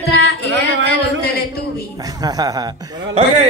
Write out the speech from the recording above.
Y es de los Teletubbies. Ok.